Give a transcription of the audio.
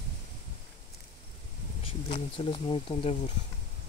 Și bineînțeles nu uităm de vârf.